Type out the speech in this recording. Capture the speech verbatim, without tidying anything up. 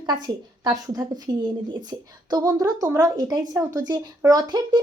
কাছে তার সুধাকে ফিরিয়ে এনে দিয়েছে। তো বন্ধুরা, তোমরাও এটাই চাও তো যে রথের দিন।